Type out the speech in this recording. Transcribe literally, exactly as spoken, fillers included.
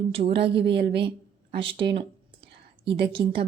ಜೋರಾಗಿವೆಯಲ್ವೇ? ಅಷ್ಟೇನು. ಇದಕ್ಕಿಂತ.